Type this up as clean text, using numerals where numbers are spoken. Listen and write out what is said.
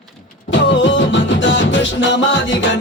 ఓ మంద కృష్ణ మాదిగ.